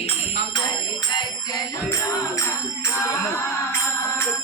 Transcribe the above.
గజ్జలు మ్రోగంగా.